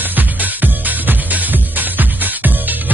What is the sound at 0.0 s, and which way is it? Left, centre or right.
Music, right.